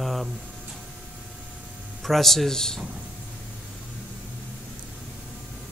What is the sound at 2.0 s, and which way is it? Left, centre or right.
Speech, centre.